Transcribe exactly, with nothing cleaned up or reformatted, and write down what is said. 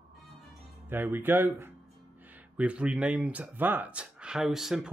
There we go. We've renamed that. How simple.